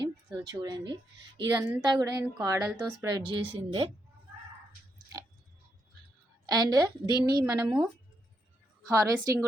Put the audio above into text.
So చూడండి, ఇదంతా కూడా నేను కాడలతో స్ప్రెడ్ చేసిందే. అండ్ దీన్ని మనము హార్వెస్టింగ్.